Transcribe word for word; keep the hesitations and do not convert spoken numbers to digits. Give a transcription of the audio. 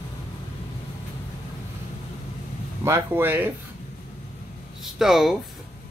Microwave, stove.